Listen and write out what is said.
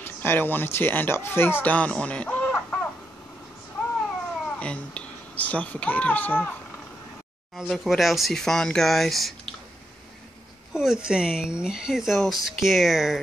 I don't want it to end up face down on it and suffocate herself. Now look what else he found, guys. Poor thing, he's all scared.